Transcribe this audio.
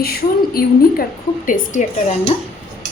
ভীষণ ইউনিক আর খুব টেস্টি একটা রান্না।